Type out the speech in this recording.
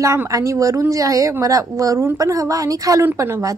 लांब आणि वरून जे आहे मला वरून पण हवा आणि खालून पण हवा.